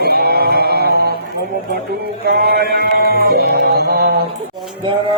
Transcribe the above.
मम बटुकाय। वन्दन।